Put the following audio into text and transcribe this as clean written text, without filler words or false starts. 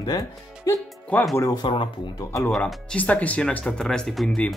Io qua volevo fare un appunto. Allora, ci sta che siano extraterrestri, quindi